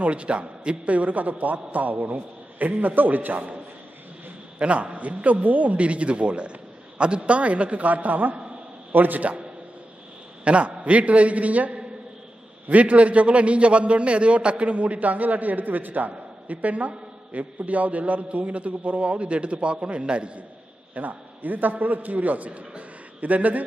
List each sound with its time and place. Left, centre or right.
0.0 s a man's voice: right
4.6 s a man's voice: right
20.9 s a man's voice: right